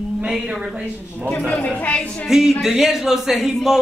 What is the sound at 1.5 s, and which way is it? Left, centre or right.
Speech, left.